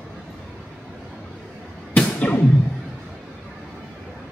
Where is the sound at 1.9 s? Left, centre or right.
Left.